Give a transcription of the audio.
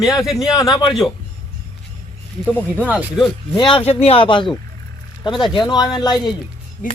મેં આવશે નહીં આવે, ના પાડજો. એ તો હું કીધું ને હાલ. કીધું ને? મેં આવશે જ નહીં આવે પાછું. તમે તો જેનું આવે એને લાવી દેજો.